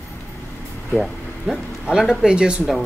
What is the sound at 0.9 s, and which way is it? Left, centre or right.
Vehicle, centre.